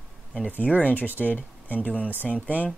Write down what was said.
And if you're interested in doing the same thing,